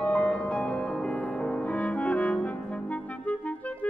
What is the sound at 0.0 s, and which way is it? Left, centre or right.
Music, left.